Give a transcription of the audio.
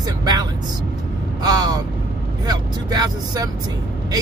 Balance. Hell, 2017,